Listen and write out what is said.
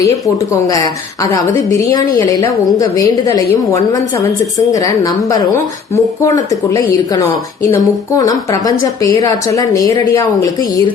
போட்டுக்கோங்க. அதாவது பிரியாணி இலையில உங்க வேண்டுதலையும் 1176ங்கிற நம்பரும் முக்கோணத்துக்குள்ள இருக்கணும். இந்த முக்கோணம் பிரபஞ்ச பேராற்றலை நேரடியா உங்களுக்கு.